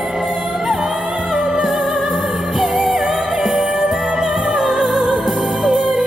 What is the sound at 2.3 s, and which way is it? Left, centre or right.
Music, centre.